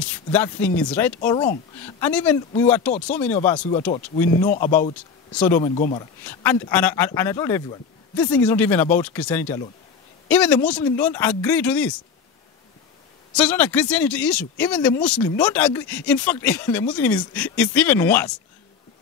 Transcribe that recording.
That thing is right or wrong. And even we were taught, so many of us, we were taught, we know about Sodom and Gomorrah. And I told everyone, this thing is not even about Christianity alone. Even the Muslims don't agree to this. So it's not a Christianity issue. Even the Muslim don't agree. In fact, even the Muslim is even worse.